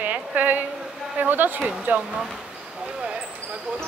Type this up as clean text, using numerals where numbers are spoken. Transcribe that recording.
佢好多傳頌咯。